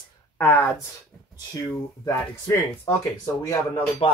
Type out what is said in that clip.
adds to that experience. Okay, so we have another box.